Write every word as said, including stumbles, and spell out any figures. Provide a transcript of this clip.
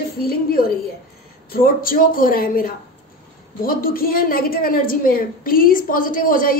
Feeling भी हो रही है, थ्रोट चोक हो रहा है मेरा, बहुत दुखी है, नेगेटिव एनर्जी में है, प्लीज पॉजिटिव हो जाइए।